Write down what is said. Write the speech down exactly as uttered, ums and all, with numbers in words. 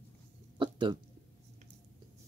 What the?